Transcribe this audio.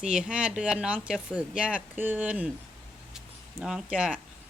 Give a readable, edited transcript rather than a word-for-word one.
4-5 เดือนน้องจะฝึกยากขึ้น น้องจะ